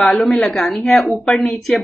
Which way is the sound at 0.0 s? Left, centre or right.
Centre.